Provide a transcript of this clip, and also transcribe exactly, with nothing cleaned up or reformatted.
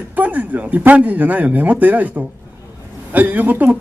一般人じゃん。一般人じゃないよね。もっと偉い人。あ、もっとも。